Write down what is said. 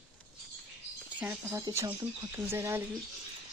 İki tane papatya çaldım. Hakkınızı helal edin.